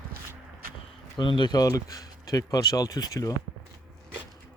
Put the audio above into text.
Önündeki ağırlık tek parça 600 kilo.